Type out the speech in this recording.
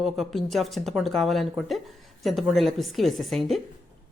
ఒక pinch of చింతపండు కావాలనుకుంటే చింతపండు ఇలా పిసికి వేసేసేయండి.